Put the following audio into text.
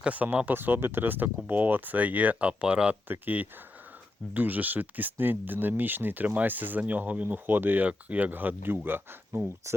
Сама по собі 300 кубова, це є апарат такий дуже швидкісний, динамічний, тримайся за нього, він уходить як гадюга. Ну, це